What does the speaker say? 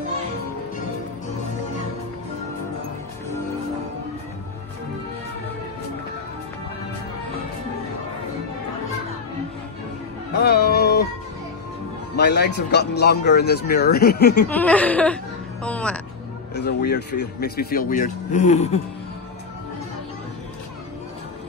Hello! My legs have gotten longer in this mirror. ほんまや。 It's a weird feel. Makes me feel weird.